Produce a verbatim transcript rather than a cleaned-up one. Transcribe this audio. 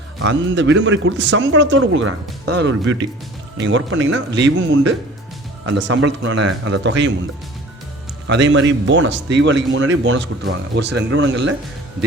அந்த விடுமுறை கொடுத்து சம்பளத்தோடு கொடுக்குறாங்க. அதான் ஒரு பியூட்டி. நீங்கள் ஒர்க் பண்ணிங்கன்னா லீவும் உண்டு, அந்த சம்பளத்துக்குண்டான அந்த தொகையும் உண்டு. அதே மாதிரி போனஸ், தீபாவளிக்கு முன்னாடி போனஸ் கொடுத்துருவாங்க. ஒரு சில நிறுவனங்களில்.